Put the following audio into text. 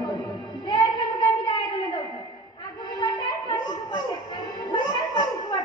ଦେଖେ ମୁଁ କେମିତି ଆଇରନ ଦଉଛି। ଆଗକୁ ପଟେ, ପଛକୁ ପଟେ, ଆଗକୁ ପଟେ, ପଛକୁ।